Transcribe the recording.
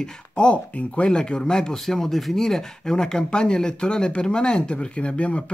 O in quella che ormai possiamo definire è una campagna elettorale permanente, perché ne abbiamo appena